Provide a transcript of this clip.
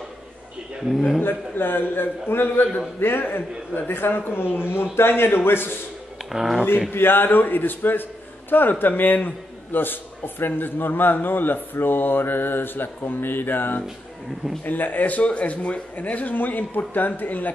Un lugar bien, la dejaron como montaña de huesos. Ah, ok. Limpiado y después, claro, también los ofrendas normal, ¿no? Las flores, la comida. En eso es muy importante en la